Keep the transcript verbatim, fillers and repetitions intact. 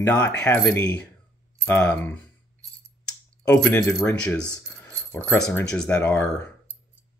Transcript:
Not have any um, open-ended wrenches or crescent wrenches that are